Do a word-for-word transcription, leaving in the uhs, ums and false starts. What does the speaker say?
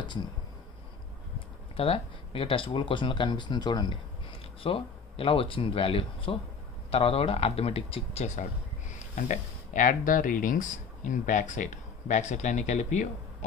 వచ్చింది కదా. మీకు టెక్స్ట్ బుక్ క్వశ్చన్లో కనిపిస్తుంది చూడండి. సో ఇలా వచ్చింది వాల్యూ. సో తర్వాత కూడా అర్థమెటిక్ చెక్ చేశాడు. అంటే add the readings in back sight, back సైట్లన్నీ కలిపి.